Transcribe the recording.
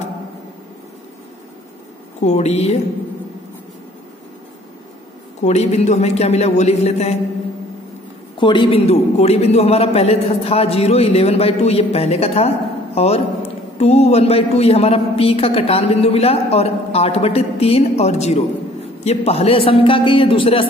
कोणीय बिंदु हमें क्या मिला वो लिख लेते हैं। कोणीय बिंदु हमारा पहले था 0 11/2, ये पहले का था, और 2 1/2 ये हमारा P का कटान बिंदु मिला, और 8/3 और 0 ये पहले असमिका के, ये दूसरे।